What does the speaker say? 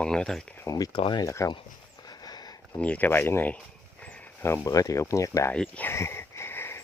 Nữa thôi, không biết có hay là không. Cũng như cái bẫy này, hôm bữa thì Út nhét đại.